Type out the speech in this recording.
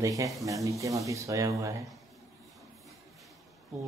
देखिए मेरा नित्यम अभी सोया हुआ है।